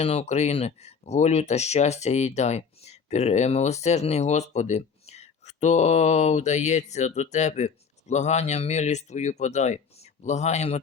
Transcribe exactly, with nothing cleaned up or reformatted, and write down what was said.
України, волю та щастя їй дай. Пір- Милосердний Господи, хто вдається до Тебе, з благанням милість Твою подай. Благаємо.